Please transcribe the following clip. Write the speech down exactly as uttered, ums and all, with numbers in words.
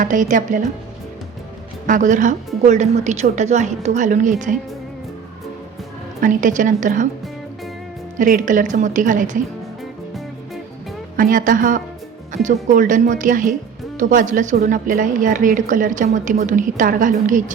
आता इथे आपल्याला अगोदर हा गोल्डन मोती छोटा जो आहे तो घालून घ्यायचा आहे आणि त्याच्यानंतर हा रेड कलरचा मोती घालायचा आहे. आणि आता हा जो गोल्डन मोती आहे तो बाजूला सोडून आपल्याला या रेड कलरच्या मोतीमधून ही तार घालून घ्यायची.